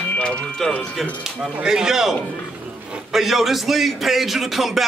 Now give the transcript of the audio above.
Let's get it. Hey, yo. Hey, yo, this league paid you to come back.